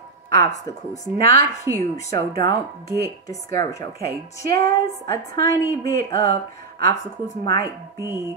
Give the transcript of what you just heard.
obstacles. Not huge, so don't get discouraged, okay? Just a tiny bit of obstacles might be